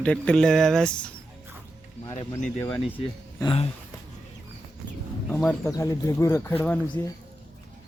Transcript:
Tractor લેવા આવ્યા છે. મારે મની દેવાની છે. હા. અમારે તો ખાલી ભેગું રખડવાનું છે.